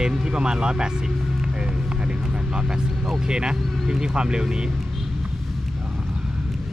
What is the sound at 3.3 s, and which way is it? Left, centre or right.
Speech, right.